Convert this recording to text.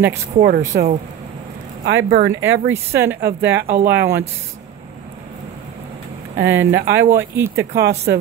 Next quarter. So I burn every cent of that allowance, and I will eat the cost